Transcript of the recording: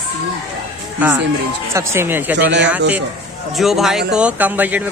हाँ, same range. सब same range का। देखिए यहाँ से जो भाई को कम बजट में।